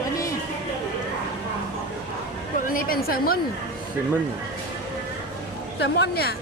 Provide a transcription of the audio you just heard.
นี่ ส่วนอันนี้เป็นแซลมอน ซิมอน แซลมอนเนี่ย